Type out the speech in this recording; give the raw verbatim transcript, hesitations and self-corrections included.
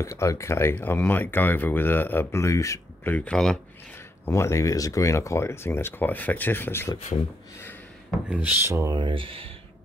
Okay, I might go over with a, a blue blue colour. I might leave it as a green. I quite think that's quite effective. Let's look from inside.